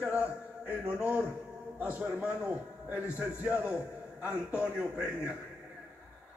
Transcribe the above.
En honor a su hermano, el licenciado Antonio Peña.